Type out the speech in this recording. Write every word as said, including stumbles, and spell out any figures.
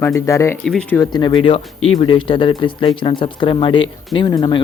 ಮಾಡಿದ್ದಾರೆ. ಇವಿಷ್ಟು ಇವತ್ತಿನ ವಿಡಿಯೋ. ಈ ವಿಡಿಯೋ ಇಷ್ಟ ಆದರೆ please like, share, subscribe ಮಾಡಿ. ನೀವು ನಮ್ಮ.